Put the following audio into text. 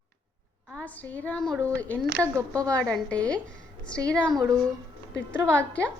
ఆ శ్రీరాముడు ఎంత గొప్పవాడంటే శ్రీరాముడు పితృవాక్య.